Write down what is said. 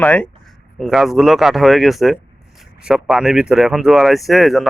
নাই, গাছগুলো কাটা হয়ে গেছে, সব পানির ভিতরে। এখন জোয়ার আইছে, এই জন্য।